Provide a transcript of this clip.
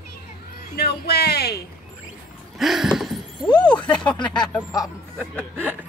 No way. Woo, that one had a bump.